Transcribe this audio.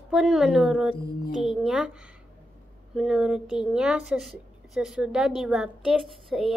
Pun menurutinya. Sesudah dibaptis.